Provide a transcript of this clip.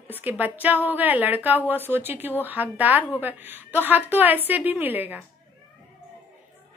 उसके बच्चा हो गया, लड़का हुआ, सोची कि वो हकदार हो गए, तो हक तो ऐसे भी मिलेगा।